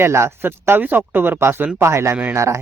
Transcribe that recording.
आपल्याला 27 ऑक्टोबरपासून पाहायला मिळणार आहे.